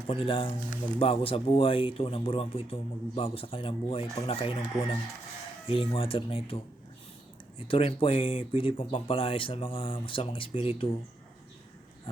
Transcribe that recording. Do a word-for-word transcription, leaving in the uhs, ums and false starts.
Po nilang magbago sa buhay. Ito, number one po ito, magbago sa kanilang buhay pag nakainom po ng healing water na ito. Ito rin po ay eh, pwede pong pampalayas ng mga masamang espiritu.